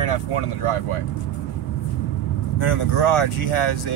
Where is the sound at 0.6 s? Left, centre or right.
Left.